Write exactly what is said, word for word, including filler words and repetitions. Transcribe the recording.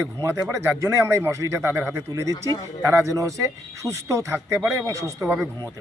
ঘুমাতে পারে, যার জন্যই আমরা এই মশারিটা তাদের হাতে তুলে দিচ্ছি, তারা যেন হচ্ছে সুস্থ থাকতে পারে এবং সুস্থভাবে ঘুমোতে।